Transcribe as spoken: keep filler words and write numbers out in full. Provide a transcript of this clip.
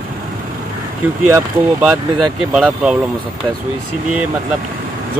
क्योंकि आपको वो बाद में जाके बड़ा प्रॉब्लम हो सकता है। सो इसीलिए मतलब।